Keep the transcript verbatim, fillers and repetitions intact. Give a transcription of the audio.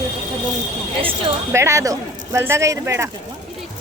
ಎಷ್ಟು? ಬೇಡ ಅದು, ಬಲ್ದಾಗ ಇದು ಬೇಡ.